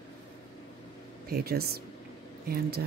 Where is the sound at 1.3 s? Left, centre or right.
Right.